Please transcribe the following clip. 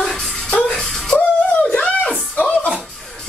Oh, yes! Oh!